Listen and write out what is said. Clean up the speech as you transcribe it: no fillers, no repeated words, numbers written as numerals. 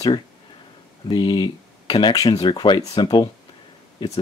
The connections are quite simple. It's a